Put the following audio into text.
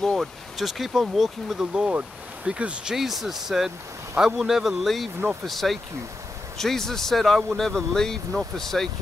Lord. Just keep on walking with the Lord, because Jesus said, I will never leave nor forsake you. Jesus said, I will never leave nor forsake you.